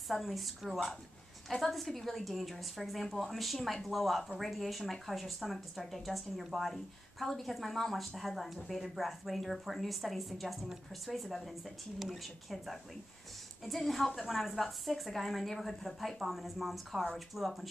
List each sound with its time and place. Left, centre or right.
0.1 s speech: centre